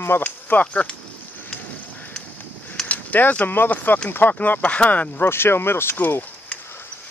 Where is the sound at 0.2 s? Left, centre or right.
Left.